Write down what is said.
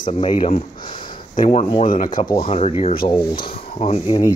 That made them, they weren't more than a couple of hundred years old on any